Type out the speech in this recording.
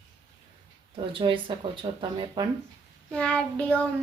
તો જોઈ શકો છો તમે પણ.